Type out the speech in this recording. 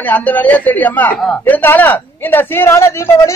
அந்த வேலையா சரி அம்மா. இருந்தாலும் இந்த சீரான தீபாவளி.